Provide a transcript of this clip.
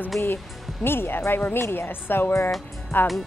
We media, right? We're media, so we're